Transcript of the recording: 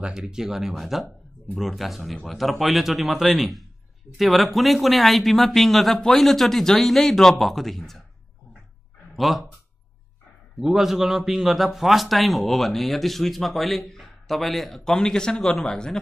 गर्दाखेरि के गर्ने भयो त? ब्रोडकास्ट हुने भयो, तर पहिलोचोटि मात्रै नि। त्यही भएर कुनै कुनै आइपीमा पिङ गर्दा पहिलोचोटि जहिल्यै ड्रप भएको देखिन्छ हो। गुगल सुगलमा पिङ गर्दा फर्स्ट टाइम हो भने, यदि स्विचमा कहिले तपाईँले कम्युनिकेसन गर्नुभएको छैन।